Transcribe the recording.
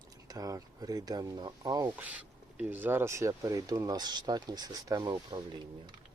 Так, перейдемо на AUX. І зараз я перейду на штатні системи управління.